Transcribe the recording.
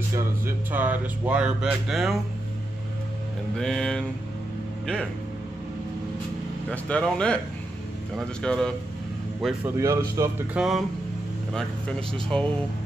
Just gotta zip tie this wire back down, and then yeah, that's that on that. Then I just gotta wait for the other stuff to come, and I can finish this whole